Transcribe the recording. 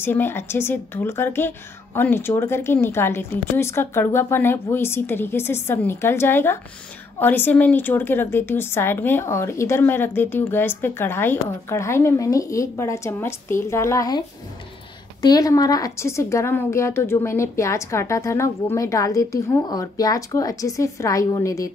इसे मैं अच्छे से धुल करके और निचोड़ करके निकाल लेती हूँ। जो इसका कड़ुआपन है वो इसी तरीके से सब निकल जाएगा। और इसे मैं निचोड़ के रख देती हूँ साइड में। और इधर मैं रख देती हूँ गैस पे कढ़ाई, और कढ़ाई में मैंने एक बड़ा चम्मच तेल डाला है। तेल हमारा अच्छे से गर्म हो गया तो जो मैंने प्याज काटा था ना वो मैं डाल देती हूँ और प्याज को अच्छे से फ्राई होने देती।